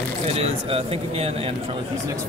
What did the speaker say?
It is Think Again and Charlie.